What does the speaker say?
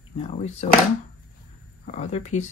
Now we sew our other piece.